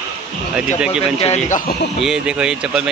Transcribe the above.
आदित्य की बन चुकी है। ये देखो, ये चप्पल।